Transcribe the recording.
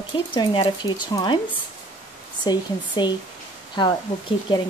Keep doing that a few times so you can see how it will keep getting